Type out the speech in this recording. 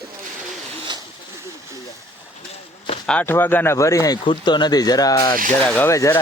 8 વાગ્યાના ભરી હઈ, ખૂટતો નથી જરાક જરાક. હવે જરાક.